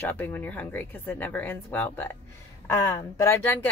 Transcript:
Shopping when you're hungry because it never ends well, but I've done good.